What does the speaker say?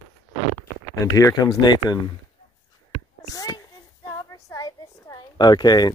And here comes Nathan. I'm doing the other side this time. Okay.